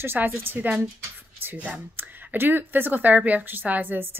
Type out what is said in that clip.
Exercises to them. I do physical therapy exercises.